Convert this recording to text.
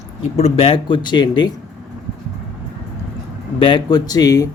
ఇప్పుడు బ్యాక్ వచ్చేయండి. బ్యాక్ వచ్చి.